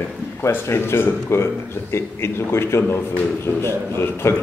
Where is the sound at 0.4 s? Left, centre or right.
Left.